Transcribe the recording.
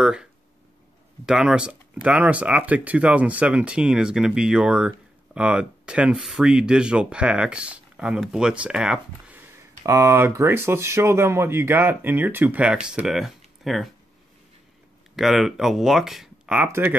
Donruss Optic 2017 is going to be your 10 free digital packs on the Blitz app. Grace, let's show them what you got in your two packs today. Here. Got a Luck Optic.